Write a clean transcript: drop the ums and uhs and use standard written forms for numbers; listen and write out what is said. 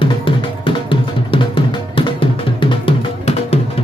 (no speech)